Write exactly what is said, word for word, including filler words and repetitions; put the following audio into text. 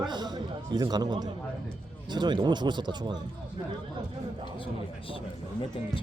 이 등 가는 건데. 최정이 너무 죽을 썼다 초반에. 개소리야, 씨발. 열몇 경기.